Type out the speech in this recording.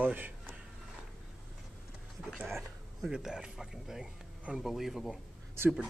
Look at that. Look at that fucking thing. Unbelievable. Super.